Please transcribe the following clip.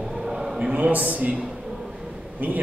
Uyu munsi nihe?